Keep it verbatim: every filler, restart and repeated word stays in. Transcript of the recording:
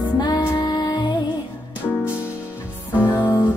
Smile. Smoke.